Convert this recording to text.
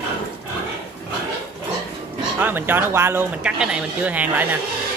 Đó, mình cho nó qua luôn, mình cắt cái này mình chưa hàng lại nè.